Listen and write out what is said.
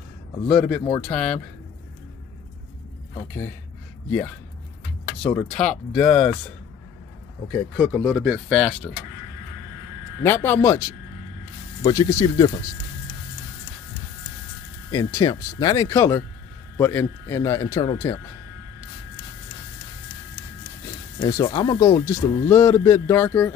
A little bit more time. Okay, yeah. So the top does, okay, cook a little bit faster. Not by much, but you can see the difference in temps. Not in color, but in internal temp. And so I'm gonna go just a little bit darker.